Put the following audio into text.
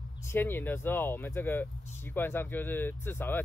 牵引的时候，我们这个习惯上就是至少要。